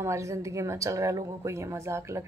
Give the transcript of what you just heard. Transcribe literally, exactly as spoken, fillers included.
हमारी ज़िंदगी में चल रहा है, लोगों को ये मजाक लग।